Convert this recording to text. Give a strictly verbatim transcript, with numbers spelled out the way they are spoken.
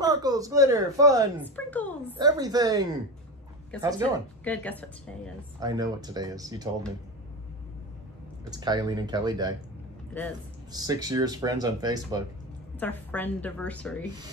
Sparkles, glitter, fun. Sprinkles. Everything. Guess How's it going? Good. Guess what today is? I know what today is. You told me. It's Kylene and Kelly Day. It is. Six years friends on Facebook. It's our friend anniversary.